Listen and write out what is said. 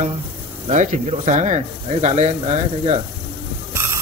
Đấy, chỉnh cái độ sáng này, đấy, gạt lên, đấy, thấy chưa?